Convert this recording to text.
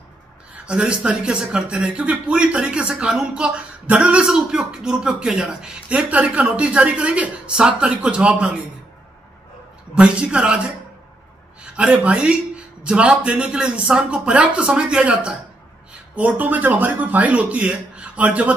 अगर इस तरीके से करते रहे, क्योंकि पूरी तरीके से कानून का धड़ल्ले से दुरुपयोग किया जा रहा है। 1 तारीख का नोटिस जारी करेंगे, 7 तारीख को जवाब मांगेंगे। भाई जी का राज है। अरे भाई, जवाब देने के लिए इंसान को पर्याप्त समय दिया जाता है। कोर्टों में जब हमारी कोई फाइल होती है और जब